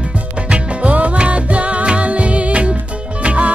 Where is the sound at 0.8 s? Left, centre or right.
Right.